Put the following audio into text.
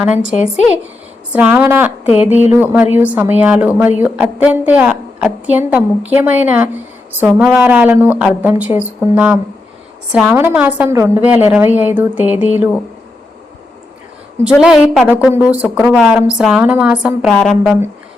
స్నానం చేసి శ్రావణ తేదీలు మరియు సమయాలు మరియు అత్యంత అత్యంత ముఖ్యమైన సోమవారాలను అర్థం చేసుకుందాం. శ్రావణ మాసం 2025 తేదీలు. జూలై 11 శుక్రవారం శ్రావణ మాసం ప్రారంభం.